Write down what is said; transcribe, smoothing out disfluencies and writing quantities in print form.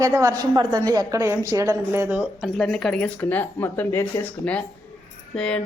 అయితే వర్షం పడుతుంది, ఎక్కడ ఏం చేయడానికి లేదు. అంట్లన్నీ కడిగేసుకున్నా, మొత్తం బేరు చేసుకున్నా. సో.